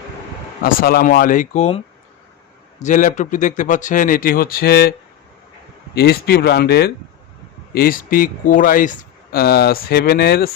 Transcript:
আসসালামু আলাইকুম। যে ল্যাপটপটি দেখতে পাচ্ছেন, এটি হচ্ছে এইচপি ব্র্যান্ডের এইচপি কোর i7-এর।